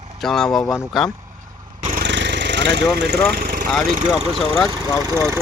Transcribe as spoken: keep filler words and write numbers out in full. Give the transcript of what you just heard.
ચણા વાવવાનું કામ. અને જો મિત્રો, આવી ગયું આપણું સૌરાજ વાવતું વાવતું.